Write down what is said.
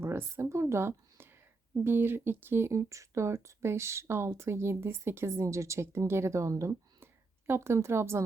Burası. Burada 1, 2, 3, 4, 5, 6, 7, 8 zincir çektim. Geri döndüm. Yaptığım trabzan.